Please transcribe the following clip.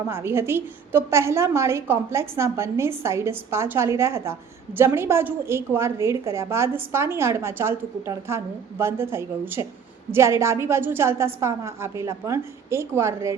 આવી હતી તો પહેલા માળે કોમ્પ્લેક્સના બંને સાઈડ સ્પા ચાલી રહ્યા હતા. જમણી બાજુ એકવાર રેડ કર્યા બાદ સ્પાની આડમાં ચાલતું કૂટણખાનું બંધ થઈ ગયું છે, જ્યારે ડાબી બાજુ ચાલતા સ્પામાં આપેલા પણ એકવાર રેડ.